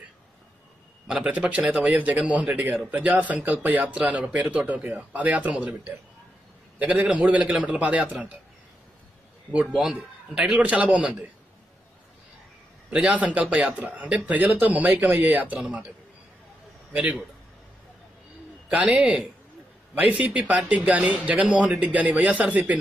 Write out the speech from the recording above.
మన ప్రతిపక్ష నేత వైఎస్ జగన్మోహన్ రెడ్డి గారు ప్రజా సంకల్ప యాత్ర అనే ఒక పేరుతో ఒక పాదయాత్ర మొదలుపెట్టారు. దగ్గర దగ్గర 3000 కిలోమీటర్ల పాదయాత్ర అంట. గుడ్, బాగుంది. టైటిల్ కూడా చాలా బాగుందండి, ప్రజా సంకల్ప యాత్ర అంటే ప్రజలతో మమైకమయ్యే యాత్ర అన్నమాట ఇది. Very good. కానీ వైసీపీ పార్టీకి కానీ జగన్మోహన్ రెడ్డికి కానీ వైఎస్ఆర్సీపీ